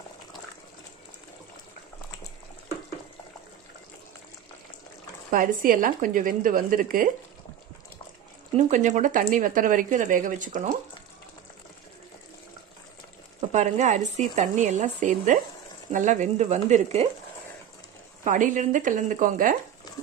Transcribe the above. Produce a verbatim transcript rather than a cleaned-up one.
இப்போ அரிசியெல்லாம் கொஞ்சம் வெந்து வந்திருக்கு. இன்னும் கொஞ்சம் கூட தண்ணி வத்துற வரைக்கும் இதை வேக வச்சுக்கணும். இப்போ பாருங்க, அரிசி தண்ணி எல்லாம் சேர்ந்து நல்லா வெந்து வந்திருக்கு. இப்போ அடியிலிருந்து கலந்துக்கோங்க.